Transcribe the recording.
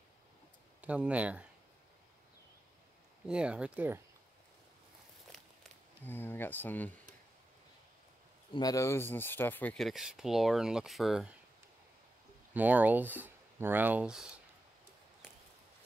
Down there. Yeah, right there. And we got some meadows and stuff we could explore and look for morels.